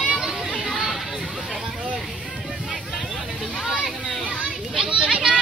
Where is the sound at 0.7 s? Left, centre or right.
Centre.